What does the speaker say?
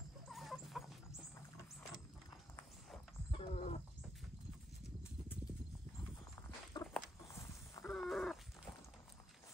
(no speech)